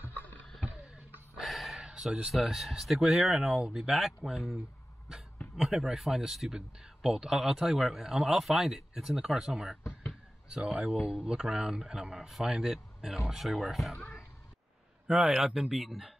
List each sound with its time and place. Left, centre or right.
1.4 s a sound: centre
1.8 s a sound: centre
2.3 s speech: centre
5.6 s speech: centre
10.6 s speech: right; by 12.4 s centre
12.4 s a sound: centre
13.4 s speech: centre
15.0 s speech: centre
15.7 s speech: centre